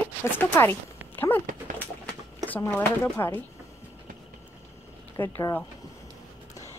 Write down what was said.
Let's go potty. Come on. So I'm going to let her go potty. Good girl.